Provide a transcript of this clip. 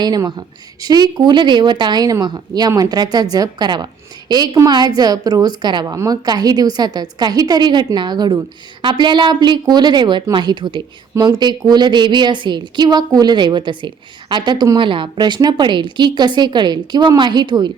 नमः, श्री कुलदेवताय नमः या मंत्राचा जप करावा. एक माळ जप रोज करावा. मग काही दिवसातच काहीतरी घटना घडून आपल्याला आपली कुलदैवत माहीत होते. मग ते कुलदेवी असेल किंवा कुलदैवत असेल. आता तुम्हाला प्रश्न पडेल की कसे कळेल किंवा माहीत होईल?